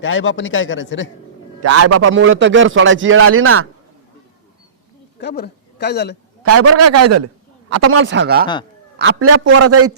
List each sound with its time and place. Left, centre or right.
0.0 s a man's voice: left
1.6 s a man's voice: right
5.2 s a man's voice: left
6.4 s a man's voice: right